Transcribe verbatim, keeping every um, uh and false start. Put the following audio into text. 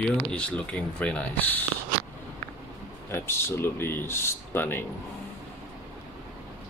Here is looking very nice, absolutely stunning.